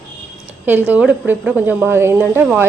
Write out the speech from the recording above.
Health కూడా ఇప్పుడిప్పుడు కొంచెం బాగా అయిందంటే.